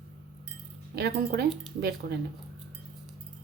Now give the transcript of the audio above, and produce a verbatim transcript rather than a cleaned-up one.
এরকম করে বের করে নেব।